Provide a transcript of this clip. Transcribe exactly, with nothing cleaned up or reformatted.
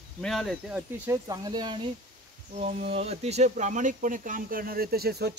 मिळाले. ते अतिशय चांगले आणि अम, अतिशय प्रामाणिकपणे काम करणारे, तसे स्वच्छ.